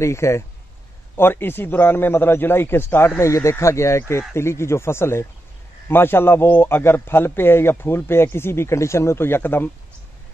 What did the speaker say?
तारीख है और इसी दौरान में मतलब जुलाई के स्टार्ट में ये देखा गया है कि तिली की जो फसल है माशाल्लाह वो अगर फल पे है या फूल पे है किसी भी कंडीशन में तो यकदम।